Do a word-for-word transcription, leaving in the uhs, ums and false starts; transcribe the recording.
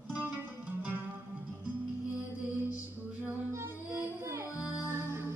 Kiedyś różą była.